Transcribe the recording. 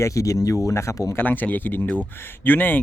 ยขี้ดินอยู่นะครับผม กำลังเฉลี่ยขี้ดินอยู่ อยู่ใน